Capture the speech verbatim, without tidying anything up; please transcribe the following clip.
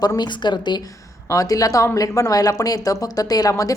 Mix करते. तिला आता ऑमलेट बनवायला पण येतं, फक्त तेलामध्ये.